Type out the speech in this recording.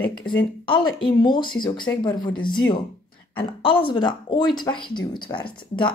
Zijn alle emoties ook zichtbaar voor de ziel. En alles wat dat ooit weggeduwd werd, dat